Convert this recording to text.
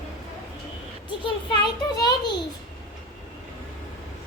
Chicken fry তো ready.